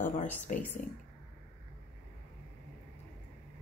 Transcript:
of our spacing.